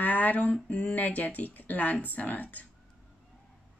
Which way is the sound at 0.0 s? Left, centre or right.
Left.